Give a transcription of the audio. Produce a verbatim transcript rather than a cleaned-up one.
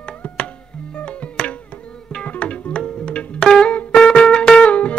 (no speech)